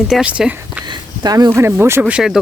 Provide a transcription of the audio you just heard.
নিতে আসছে, তো আমি ওখানে বসে বসে।